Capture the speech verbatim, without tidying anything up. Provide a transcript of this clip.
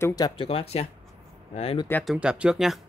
Chống chập cho các bác xem. Đấy, nút test chống chập trước nhá.